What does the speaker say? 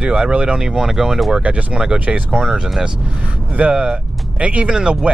Do. I really don't even want to go into work. I just want to go chase corners in this. Even in the wet.